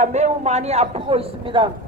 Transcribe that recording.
매우 많이 아프고 있습니다.